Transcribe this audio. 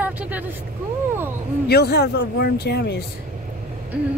Have to go to school. You'll have a warm jammies.